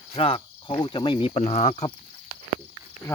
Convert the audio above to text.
รากเขาจะไม่มีปัญหาครับ